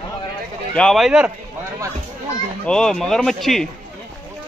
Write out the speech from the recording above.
क्या भाई इधर? ओ मगरमच्छी।